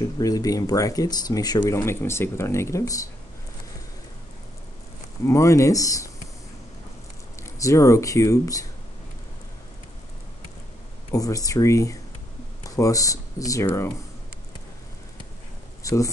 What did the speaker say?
Should really be in brackets to make sure we don't make a mistake with our negatives. Minus 0 cubed over 3 plus 0. So the